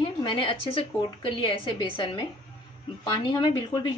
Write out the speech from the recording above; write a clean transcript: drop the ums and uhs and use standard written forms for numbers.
मैंने अच्छे से कोट कर लिया ऐसे बेसन में। पानी हमें बिल्कुल भी।